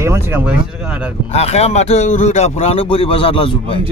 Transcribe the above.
आखाया माथो रोदाफोरानो बोरैबा जादलाजोब्बाय।